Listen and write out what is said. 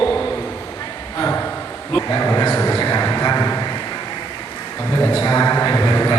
และหัวหน้าส่วนราชการทุกท่าน อำเภอด่านช้างเป็นอำเภอที่